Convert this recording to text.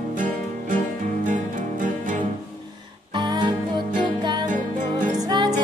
Aku tukang pos.